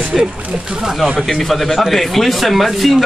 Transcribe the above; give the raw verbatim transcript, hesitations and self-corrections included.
No, perché mi fate perdere. Vabbè, questo è Mazinga.